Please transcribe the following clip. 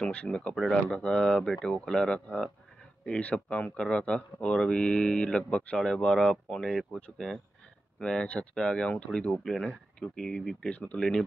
Machine में कपड़े डाल रहा था, बेटे को खिला रहा था, यही सब काम कर रहा था। और अभी लगभग 12:30 12:45 हो चुके हैं। मैं छत पे आ गया हूँ थोड़ी धूप लेने, क्योंकि वीकडेज में तो लेनी।